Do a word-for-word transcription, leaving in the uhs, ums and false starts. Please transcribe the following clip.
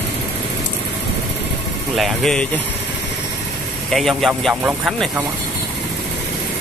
Lẹ ghê chứ. Chạy vòng vòng vòng Long Khánh này không á.